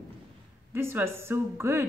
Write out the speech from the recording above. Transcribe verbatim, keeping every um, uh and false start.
This was so good.